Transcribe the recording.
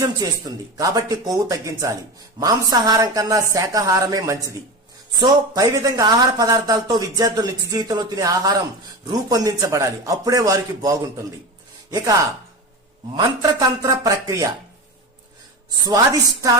చేస్తుంది. కాబట్టి కొవ్వు తగ్గించాలి. మాంసాహారం కన్నా శాకాహారమే మంచిది. సో పై విధంగా ఆహార పదార్థాలతో విద్యార్థులు నిత్య జీవితంలో తినే ఆహారం రూపొందించబడాలి. అప్పుడే వారికి బాగుంటుంది. ఇక మంత్రతంత్ర ప్రక్రియ స్వాదిష్టాన.